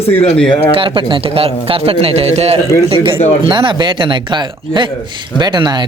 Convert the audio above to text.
ইরানি। Carpet না এটা, carpet না এটা, এটা না না ব্যাটে না, ব্যাটে না।